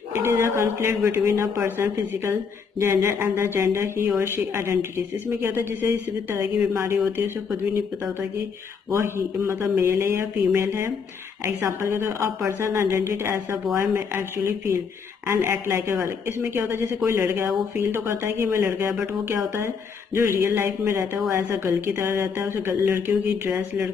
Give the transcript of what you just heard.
It is a conflict between a person physical gender and the gender he or she identities. इसमें क्या होता है, जिसे इस तरह की बीमारी होती है उसे खुद भी नहीं पता होता कि वो ही मतलब मेल है या फीमेल है। एग्जाम्पल के तौर a person identity as a boy may actually feel and act like a girl. इसमें क्या होता है, जैसे कोई लड़का है वो फील तो करता है कि मैं लड़का है, बट वो क्या होता है जो रियल लाइफ में रहता है वो as a girl की तरह रहता है। उसे लड़कियों की ड्रेस, लड़कियों।